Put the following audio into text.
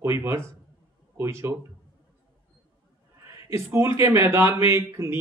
कोई मर्ज, कोई चोट। स्कूल के मैदान में एक।